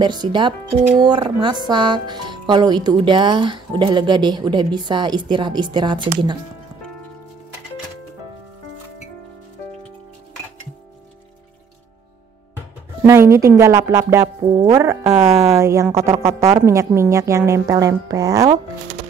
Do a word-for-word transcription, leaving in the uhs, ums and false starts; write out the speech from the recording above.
Bersih dapur, masak. Kalau itu udah, udah lega deh, udah bisa istirahat-istirahat sejenak. Nah, ini tinggal lap-lap dapur, uh, yang kotor-kotor, minyak-minyak yang nempel-nempel.